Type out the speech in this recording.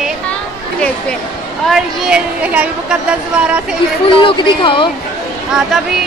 Stage पे। और ये मुकद्दस दोबारा से फुल लुक दिखाओ। हाँ, तभी।